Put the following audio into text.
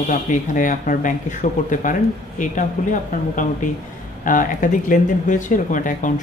আপনি এখানে আপনার ব্যাংকে শো করতে পারেন। এটা হলে আপনার মোটামুটি একাধিক লেনদেন হয়েছে এরকম একটা অ্যাকাউন্ট।